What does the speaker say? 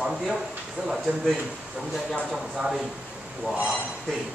Đón tiếp rất là chân tình, giống như anh em trong một gia đình của tỉnh.